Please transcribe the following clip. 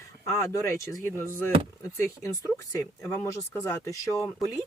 А до речі, згідно з цих інструкцій, вам можу сказати, що поліція.